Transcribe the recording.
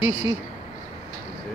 Sí.